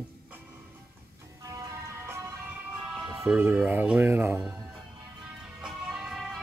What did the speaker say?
The further I went on.